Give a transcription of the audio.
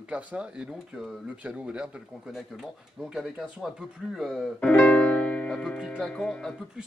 Clavecin et donc le piano moderne tel qu'on le connaît actuellement, donc avec un son un peu plus clinquant, un peu plus